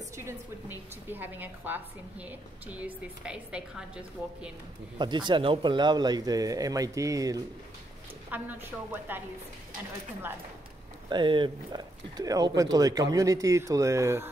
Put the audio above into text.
Students would need to be having a class in here to use this space. They can't just walk in. But it's an open lab like the MIT. I'm not sure what that is, an open lab. Open to the community, to the.